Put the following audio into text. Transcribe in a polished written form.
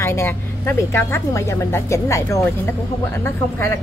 Nè, nó bị cao thấp nhưng mà giờ mình đã chỉnh lại rồi thì nó cũng không, nó không phải là.